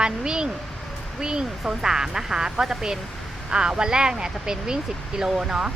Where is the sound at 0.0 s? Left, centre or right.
Right.